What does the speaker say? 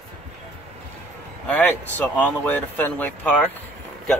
Alright, so on the way to Fenway Park, got